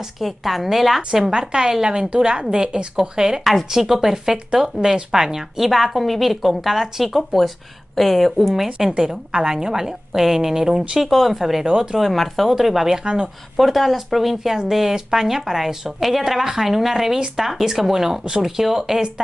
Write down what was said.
Es que Candela se embarca en la aventura de escoger al chico perfecto de España y va a convivir con cada chico pues un mes entero al año, ¿vale? En enero un chico, en febrero otro, en marzo otro, y va viajando por todas las provincias de España para eso. Ella trabaja en una revista y es que, bueno, surgió esta